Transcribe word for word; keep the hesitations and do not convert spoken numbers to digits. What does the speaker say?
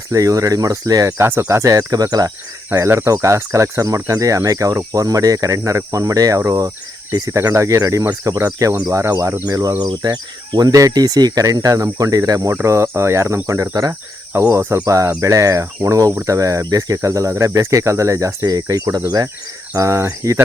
ಇವನು ರೆಡಿ ಮಾಡಿಸ್ಲಿ, ಕಾಸು ಕಾಸೇ ಎತ್ಕೋಬೇಕಲ್ಲ. ಎಲ್ಲರ ತಾವು ಕಾಸು ಕಲೆಕ್ಷನ್ ಮಾಡ್ಕೊಂಡು ಆಮ್ಯಾಕೆ ಅವ್ರಿಗೆ ಫೋನ್ ಮಾಡಿ, ಕರೆಂಟ್ನವ್ರಿಗೆ ಫೋನ್ ಮಾಡಿ, ಅವರು ಟಿ ಸಿ ತಗೊಂಡೋಗಿ ರೆಡಿ ಮಾಡಿಸ್ಕೊಬರೋದಕ್ಕೆ ಒಂದು ವಾರ, ವಾರದ ಮೇಲೂ ಆಗೋಗುತ್ತೆ. ಒಂದೇ T C current ನಂಬ್ಕೊಂಡಿದ್ರೆ, motor ಯಾರು ನಂಬ್ಕೊಂಡಿರ್ತಾರೋ ಅವು ಸ್ವಲ್ಪ ಬೆಳೆ ಒಣಗೋಗ್ಬಿಡ್ತವೆ ಬೇಸಿಗೆ ಕಾಲದಲ್ಲಾದರೆ. ಬೇಸಿಗೆ ಕಾಲದಲ್ಲೇ ಜಾಸ್ತಿ ಕೈ ಕೊಡೋದುವೆ. ಈ ಥರ.